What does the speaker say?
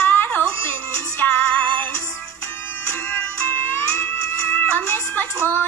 Open skies. I miss my 20.